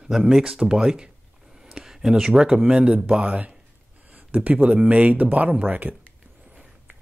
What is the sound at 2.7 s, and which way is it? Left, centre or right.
Speech, right.